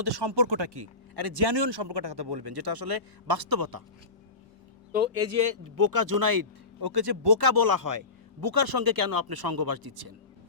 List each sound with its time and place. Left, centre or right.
0.0 s speech: right
1.1 s speech: right
4.9 s speech: right
5.1 s speech: right